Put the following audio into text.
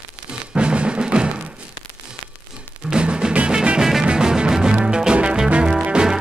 (no speech)